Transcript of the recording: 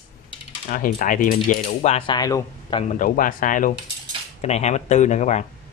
Đó, hiện tại thì mình về đủ 3 size luôn, cần mình đủ 3 size luôn. Cái này 2,4 m nè các bạn.